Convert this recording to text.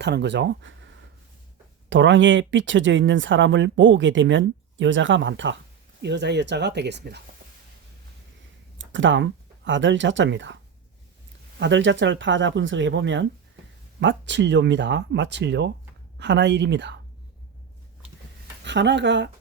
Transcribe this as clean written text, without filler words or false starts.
거죠. 도랑에 비춰져 있는 사람을 모으게 되면 여자가 많다. 여자 여자가 되겠습니다. 그 다음 아들 자자입니다. 아들 자자를 파자 분석해 보면 마칠료입니다. 마칠료 하나 일입니다. 하나가